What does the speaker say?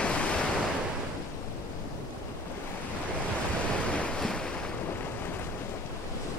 (no speech)